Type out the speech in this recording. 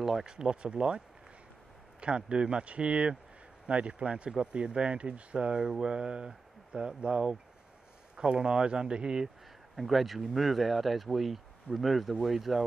Likes lots of light. Can't do much here. Native plants have got the advantage, so they'll colonise under here and gradually move out as we remove the weeds.